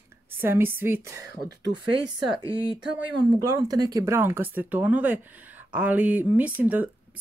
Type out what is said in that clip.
Semi Sweet od Too Faced-a i tamo imam uglavnom te neke brownkaste tonove, ali mislim da